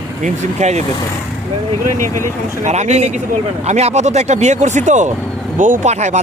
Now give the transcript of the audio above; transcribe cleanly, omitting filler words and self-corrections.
হিমশিম খেয়ে যেতেছে। এগুলো নিয়ে ফেলি, সমস্যা নেই। আর আমি কিছু বলবে না। আমি আপাতত একটা বিয়ে করছি তো, বউ পাঠায়।